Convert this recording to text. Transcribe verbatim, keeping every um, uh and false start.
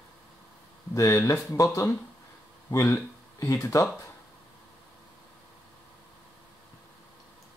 The left button will heat it up.